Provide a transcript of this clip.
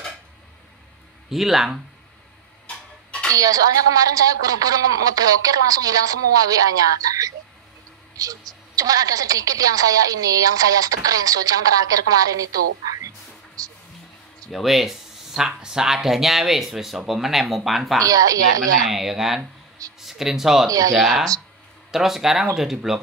Hilang. Iya, soalnya kemarin saya buru-buru ngeblokir, langsung hilang semua WA-nya. Cuman ada sedikit yang saya ini, yang saya screenshot yang terakhir kemarin itu. Ya wis, seadanya wis, wis apa meneh mau panfa. Iya, meneh ya kan. Screenshot udah. Terus sekarang udah diblokir.